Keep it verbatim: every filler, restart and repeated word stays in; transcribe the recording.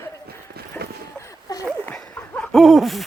Uf.